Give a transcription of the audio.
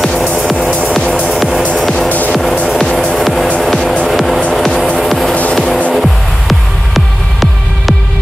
(no speech)